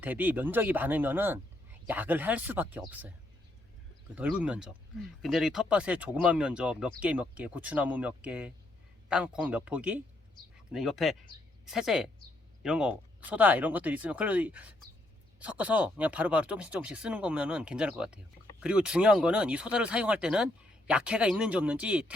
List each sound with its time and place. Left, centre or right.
0.0 s speech: centre
4.1 s speech: centre